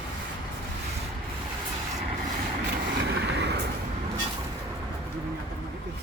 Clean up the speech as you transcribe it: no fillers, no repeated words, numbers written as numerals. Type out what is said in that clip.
Hindi na yata manipis.